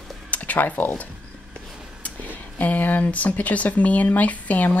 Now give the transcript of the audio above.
A trifold. And some pictures of me and my family.